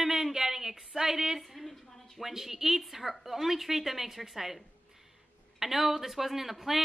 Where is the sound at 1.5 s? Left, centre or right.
Centre.